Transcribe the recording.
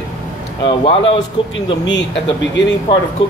While I was cooking the meat, at the beginning part of cooking.